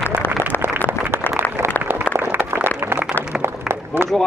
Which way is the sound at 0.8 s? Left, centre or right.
Right.